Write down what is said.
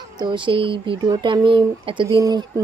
তো সেই ভিডিওটা আমি এতদিন